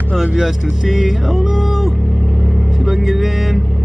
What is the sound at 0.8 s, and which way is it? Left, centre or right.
Speech, centre.